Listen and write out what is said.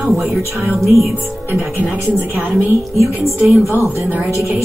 What your child needs, and at Connections Academy, you can stay involved in their education.